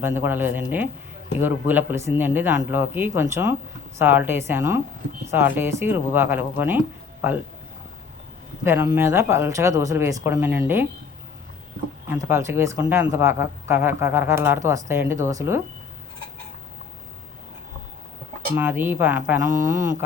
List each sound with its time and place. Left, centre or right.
0.0 s speech: centre
8.6 s speech: centre
12.0 s speech: centre
18.5 s speech: centre